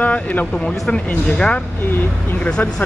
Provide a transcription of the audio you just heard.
El automovilista en llegar y ingresar y salir.